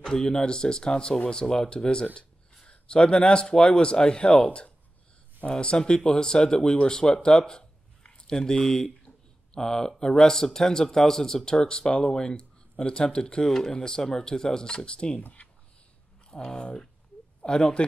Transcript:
The United States consul was allowed to visit. So I've been asked, why was I held? Some people have said that we were swept up in the arrests of tens of thousands of Turks following an attempted coup in the summer of 2016. I don't think